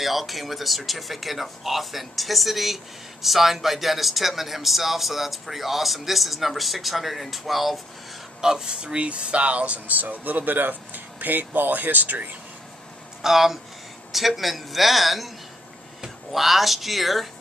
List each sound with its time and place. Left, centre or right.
0.0 s speech: centre
8.4 s speech: centre; by 12.3 s right
13.2 s speech: centre